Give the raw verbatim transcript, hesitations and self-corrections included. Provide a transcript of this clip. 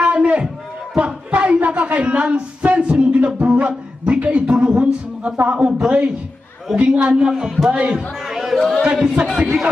Ane, patay na ka kay nonsense imong ginabuhat. Di ka iduluhon sa mga tao, bay. Uging anak ka, bay. Kay bisag sige ka.